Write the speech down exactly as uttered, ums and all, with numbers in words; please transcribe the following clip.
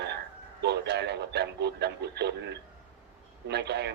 บวชได้แล้วก็ทำบุญทำกุศล ไม่ใช่